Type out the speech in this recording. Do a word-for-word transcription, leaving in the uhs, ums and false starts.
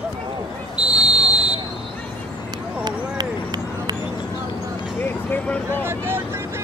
No way. Stay in front of the ball.